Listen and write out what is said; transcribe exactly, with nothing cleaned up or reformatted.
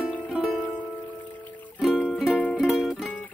(no speech)